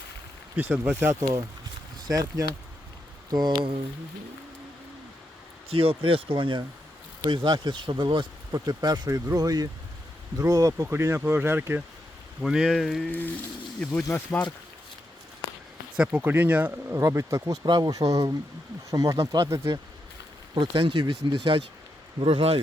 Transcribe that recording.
Після 20 серпня, то ті оприскування, той захист, що велось проти першої, другого покоління плодожерки, вони йдуть на смарк. Це покоління робить таку справу, що можна втратити процентів 80 врожаю.